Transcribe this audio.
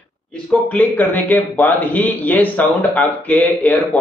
इसको क्लिक करने के बाद ही ये साउंड आपके एयरपॉड।